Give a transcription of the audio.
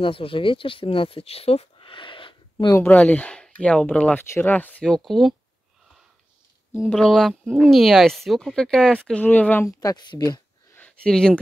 У нас уже вечер, 17 часов. Мы убрали, я убрала вчера свеклу. Убрала. Не, ай, свекла какая, скажу я вам, так себе. Серединка.